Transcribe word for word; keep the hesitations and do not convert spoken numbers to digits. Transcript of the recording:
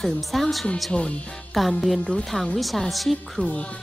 เสริมสร้างชุมชน การเรียนรู้ทางวิชาชีพครู